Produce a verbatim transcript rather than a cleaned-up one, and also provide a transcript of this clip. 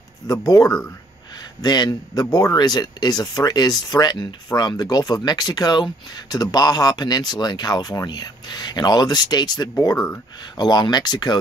The border, then the border is is a thre- is threatened from the Gulf of Mexico to the Baja Peninsula in California, and all of the states that border along Mexico.